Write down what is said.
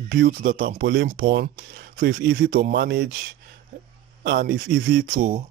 Built the trampoline pond, so it's easy to manage and it's easy to